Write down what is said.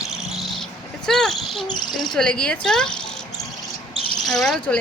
দেখেছো, তুমি চলে গিয়েছো আর ওরাও চলে।